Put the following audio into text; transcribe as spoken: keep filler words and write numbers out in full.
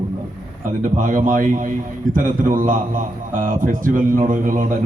അതിന്റെ ഭാഗമായി ഇത്തരത്തിലുള്ള ആ, ഫെസ്റ്റിവലിനോടുകളോട്.